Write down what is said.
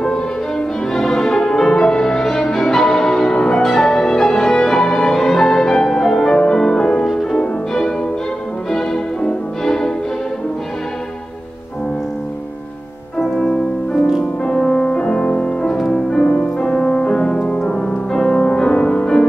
(no speech)